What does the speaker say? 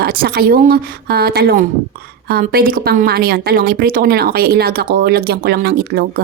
At saka yung talong. Pwede ko pang maano yon talong. Iprito ko na lang o kaya ilaga ko, lagyan ko lang ng itlog.